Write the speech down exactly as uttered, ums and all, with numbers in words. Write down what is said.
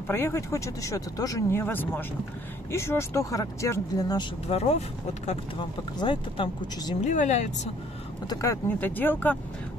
Проехать хочет еще, это тоже невозможно. Еще что характерно для наших дворов, вот как это вам показать-то, там куча земли валяется. Вот такая вот недоделка.